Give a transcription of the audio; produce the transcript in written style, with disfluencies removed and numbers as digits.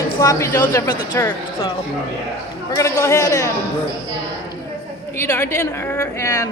Sloppy Joes are for the Turk, so we're gonna go ahead and eat our dinner and